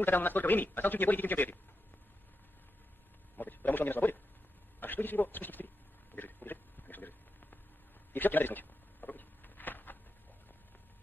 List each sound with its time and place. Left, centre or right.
0.0 s a man's voice: left
3.3 s a man's voice: left
6.1 s a sound: left